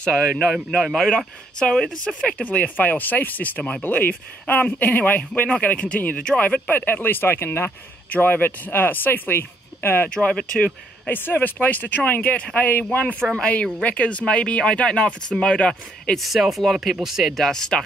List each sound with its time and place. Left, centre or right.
0.0 s speech: centre
2.3 s speech: left
10.0 s speech: centre
10.6 s speech: left
13.4 s speech: left
16.2 s speech: centre